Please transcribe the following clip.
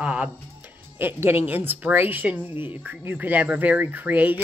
Getting inspiration. You could have a very creative.